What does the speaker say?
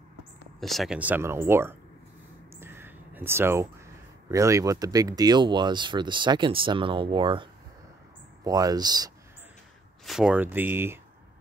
The Second Seminole War. And so, really what the big deal was for the Second Seminole War was for the